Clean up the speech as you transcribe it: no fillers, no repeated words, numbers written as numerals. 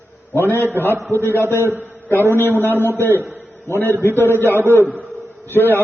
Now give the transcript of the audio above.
অনেক ঘাত প্রতিঘাতের কারণে ওনার মধ্যে মনের ভিতরে যে আগুন, সেই।